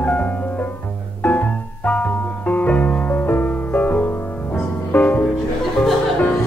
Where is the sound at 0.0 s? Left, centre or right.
Left.